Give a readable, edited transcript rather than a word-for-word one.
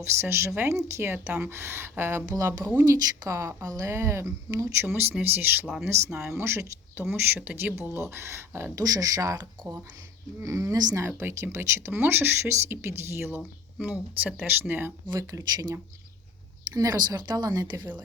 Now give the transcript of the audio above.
Все живеньке, там була брунічка, але, ну, чомусь не взійшла. Не знаю, може, тому що тоді було дуже жарко. Не знаю, по яким причинам. Може, щось і під'їло. Ну, це теж не виключення. Не розгортала, не дивилася.